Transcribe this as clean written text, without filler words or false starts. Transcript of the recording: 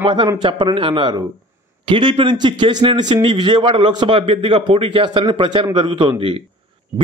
సమాధానం చెప్పనని అన్నారు. టీడీపీ నుంచి కేశినేని చిన్ని విజయవాడ లోక్సభ అభ్యర్థిగా పోటీ చేస్తారని ప్రచారం జరుగుతోంది.